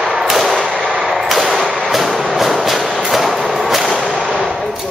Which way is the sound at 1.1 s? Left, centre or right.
Centre.